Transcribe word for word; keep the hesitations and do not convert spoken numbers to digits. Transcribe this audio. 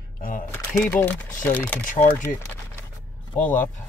Uh, cable, so you can charge it all up.